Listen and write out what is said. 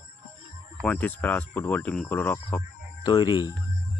35 plus football team গোলরক্ষক তৈরি।